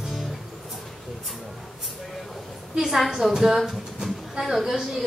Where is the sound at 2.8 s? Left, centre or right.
Centre.